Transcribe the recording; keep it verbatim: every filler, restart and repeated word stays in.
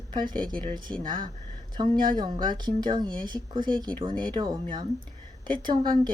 십팔 세기를 지나 정약용과 김정희의 십구 세기로 내려오면 대청관계.